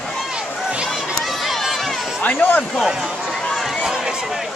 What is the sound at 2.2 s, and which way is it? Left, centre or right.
Speech, left.